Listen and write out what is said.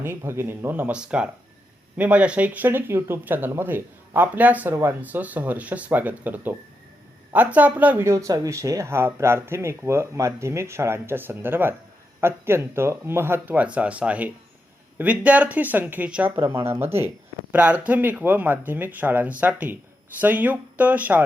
आणि भगिनींनो, नमस्कार. मी माझ्या शैक्षणिक यूट्यूब चॅनलमध्ये आपल्या सर्वांचं सहर्ष स्वागत करतो. आजचा आपला व्हिडिओचा विषय हा प्राथमिक व माध्यमिक शाळांच्या संदर्भात अत्यंत महत्त्वाचा असा आहे. विद्यार्थी संख्येच्या प्रमाणामध्ये प्राथमिक व माध्यमिक शाळांसाठी संयुक्त शाळा.